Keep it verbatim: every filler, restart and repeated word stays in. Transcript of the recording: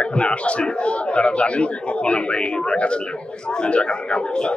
এখানে আসছেন তারা জানেন যে কখন আমরা এই জাকাতের জাকাতের কাপড়গুলো।